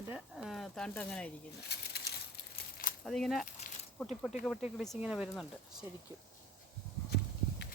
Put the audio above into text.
തണ്ട് അങ്ങനെ ഇരിക്കുന്നു. അതിങ്ങനെ പൊട്ടി പൊട്ടി പൊട്ടി കിളിച്ചിങ്ങനെ വരുന്നുണ്ട് ശരിക്കും.